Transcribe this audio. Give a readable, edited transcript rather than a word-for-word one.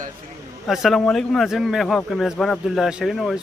अस्सलाम वालेकुम नाज़रीन, मैं हूं आपका मेज़बान अब्दुल्ला शरीन और इस।